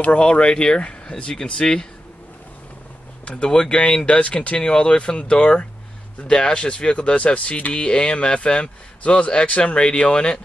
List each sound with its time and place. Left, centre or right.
0.2 s speech: left
1.3 s speech: centre
3.3 s speech: left